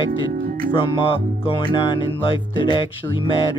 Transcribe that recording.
From all going on in life that actually matters.